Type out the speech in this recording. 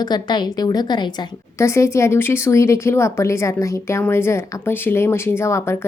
करता येईल तेवढं करायचं आहे. तसेच या दिवशी सुई देखील वापरली जात नाही, त्यामुळे जर आपण शिलाई मशीनचा वापर